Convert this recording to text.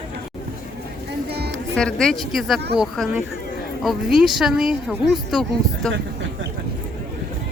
Сердечки закоханих, обвішані густо-густо.